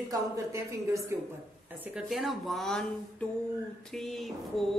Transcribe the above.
Count करते हैं fingers के ऊपर, ऐसे करते हैं ना, 1 2 3 4।